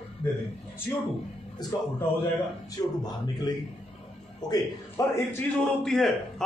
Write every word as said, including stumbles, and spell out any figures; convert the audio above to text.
दे देंगे। सी O two इसका उल्टा हो जाएगा, सी ओ टू बाहर निकलेगी। ओके, पर एक चीज और होती है।